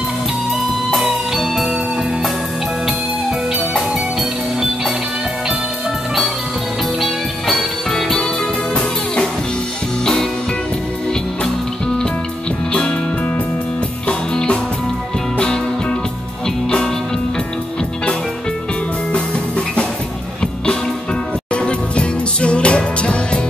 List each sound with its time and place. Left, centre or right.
0.9 s music: centre
7.0 s music: centre
8.7 s music: left
14.0 s music: left
21.5 s music: left